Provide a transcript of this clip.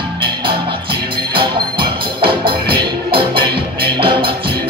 In a material world. Living in a material.